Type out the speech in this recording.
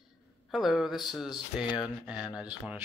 Hello, this is Dan, and I just want to